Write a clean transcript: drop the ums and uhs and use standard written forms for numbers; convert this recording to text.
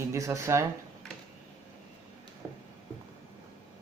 This aside.